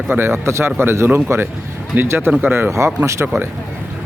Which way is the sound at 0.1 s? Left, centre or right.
Right.